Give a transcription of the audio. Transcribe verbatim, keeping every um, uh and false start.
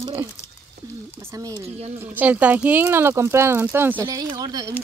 Pásame el, el tajín no lo compraron entonces. Yo le dije, gordo, un